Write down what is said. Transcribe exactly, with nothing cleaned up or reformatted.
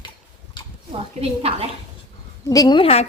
บอกกระดิ่งขาวเลย ดิ่งมันหา